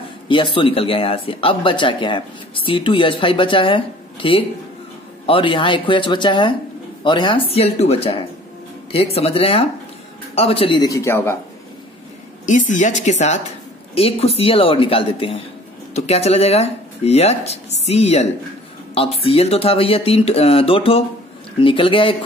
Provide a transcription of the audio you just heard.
SO निकल गया यहाँ से। अब बचा क्या है, C2H5 बचा है, ठीक, और यहाँ एक H बचा है और यहाँ Cl2 बचा है, ठीक, समझ रहे हैं आप। अब चलिए देखिए क्या होगा, इस H के साथ एक Cl और निकाल देते हैं तो क्या चला जाएगा, HCl। अब Cl तो था भैया दो ठो, निकल गया एक।